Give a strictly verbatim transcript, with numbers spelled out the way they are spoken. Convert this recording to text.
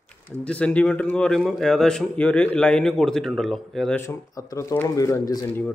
അഞ്ച് സെൻറ്റിമീറ്റർ എന്ന് പറയുമ്പോൾ ഏകദേശം ഈ ഒരു ലൈന് കൊടുത്തിട്ടുണ്ടല്ലോ, ഏകദേശം അത്രത്തോളം വരും അഞ്ച് സെൻറ്റിമീറ്റർ.